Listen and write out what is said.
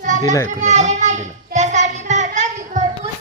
दिलाय, दिलाय, दिलाय. त्यासाठी भारतातील भरपूर.